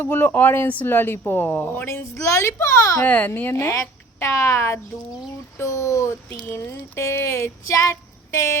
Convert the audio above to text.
গুলো orange lollipop. Orange lollipop. হ্যাঁ, নিয়ে নে। একটা, দুটো, তিনটে, চারটে।